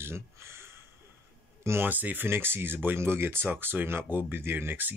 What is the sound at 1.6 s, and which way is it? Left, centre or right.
Speech, right.